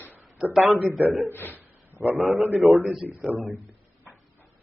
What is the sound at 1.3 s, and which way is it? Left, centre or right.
Speech, left.